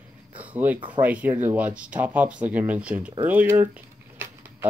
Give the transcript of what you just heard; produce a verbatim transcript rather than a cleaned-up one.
Click right here to watch Top Hops, like I mentioned earlier.